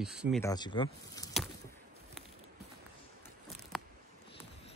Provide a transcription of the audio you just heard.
있습니다, 지금.